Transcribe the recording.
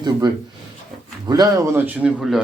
Би, гуляє вона чи не гуляє.